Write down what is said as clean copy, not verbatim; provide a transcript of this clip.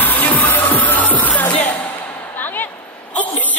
Langit.